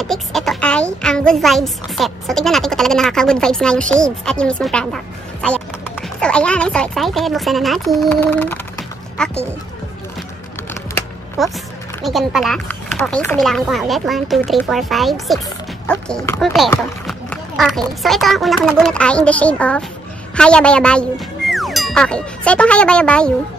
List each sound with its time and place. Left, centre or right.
0.0 s a woman's voice: centre
10.7 s a sound: centre
12.0 s a woman's voice: centre